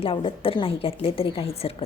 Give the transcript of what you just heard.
आवडत, तर नाही घातले तरी काहीच हरकत.